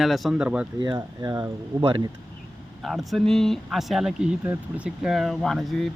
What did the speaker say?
संदर्भात या या उभारणीत? अडचणी अशा आल्या की इथं थोडीशी वाहनाची.